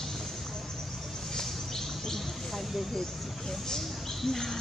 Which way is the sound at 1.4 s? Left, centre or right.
Centre.